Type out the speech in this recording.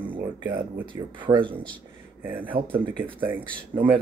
Lord God, with your presence, and help them to give thanks, no matter